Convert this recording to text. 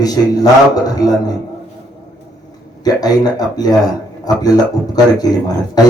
विषयी लाभ धरला नाही. त्या आईनं आपल्याला उपकार केले महाराज. आई.